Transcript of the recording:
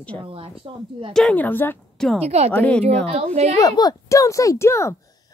Snorlax, don't do that. Dang it, I was that dumb. You got I didn't know. LJ? What? Don't say dumb.